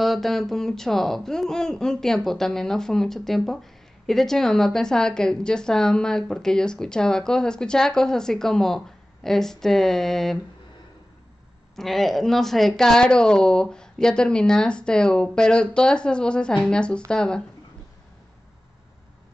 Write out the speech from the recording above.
También por mucho, pues, un tiempo también, no fue mucho tiempo. Y de hecho mi mamá pensaba que yo estaba mal porque yo escuchaba cosas así como, este, no sé, Caro, o ya terminaste, o, pero todas esas voces a mí me asustaban.